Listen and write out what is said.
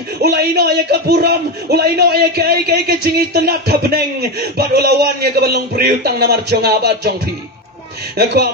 Ula ino ya ka buram, ula ino ya ka ai ka jingi tenat habneng, bad u la wan ïa ka ban long briew tang namar jong nga bad jong phi. Nga kwah.